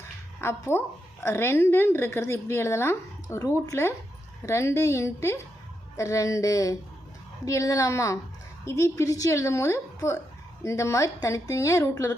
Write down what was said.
அப்போது ரெண்டுன்னு இருக்கிறது எப்படி எழுதலாம்? ரூட்டில் 2 இன்ட்டு 2 இப்படி எழுதலாமா? இதே பிரித்து எழுதும் போது இப்போ இந்த மாதிரி தனித்தனியாக ரூட்டில்.